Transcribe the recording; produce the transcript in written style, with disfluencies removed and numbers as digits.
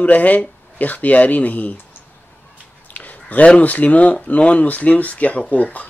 है, इख्तियारी नहीं। गैर मुस्लिमों, नॉन मुस्लिम्स के हुकूक़।